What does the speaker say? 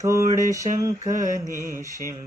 थोडे शंखनी.